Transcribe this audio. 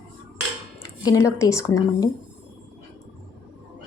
గిన్నెలోకి తీసుకుందామండి.